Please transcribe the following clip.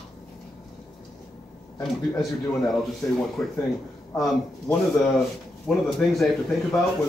And as you're doing that, I'll just say one quick thing. One of the things I have to think about when